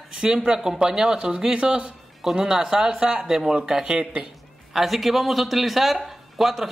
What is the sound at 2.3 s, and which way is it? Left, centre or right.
A woman's voice, centre.